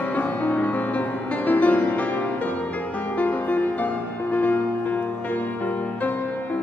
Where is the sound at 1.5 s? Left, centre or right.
Left.